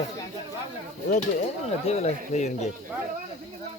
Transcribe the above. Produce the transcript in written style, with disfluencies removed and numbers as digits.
Eo te, ena te la yun ge.